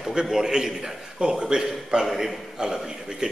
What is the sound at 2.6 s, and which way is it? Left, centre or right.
Speech, centre.